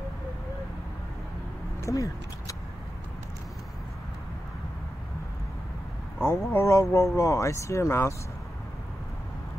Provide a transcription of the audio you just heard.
Come here. Oh, I see your mouth.